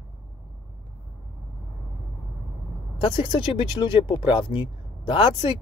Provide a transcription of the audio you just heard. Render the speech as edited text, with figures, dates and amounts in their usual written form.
Tacy chcecie być ludzie poprawni. Tacy,